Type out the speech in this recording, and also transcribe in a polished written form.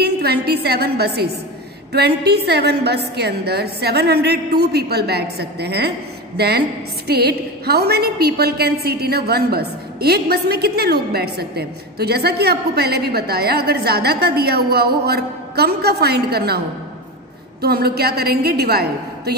In 27 buses, 27 बस के अंदर 702 पीपल बैठ सकते हैं। Then state how many people can sit in a one bus. एक बस में कितने लोग बैठ सकते हैं? तो जैसा कि आपको पहले भी बताया, अगर ज्यादा का दिया हुआ हो और कम का फाइंड करना हो तो हम लोग क्या करेंगे, डिवाइड। तो।